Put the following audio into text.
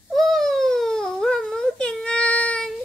哦，係咪好勁啊？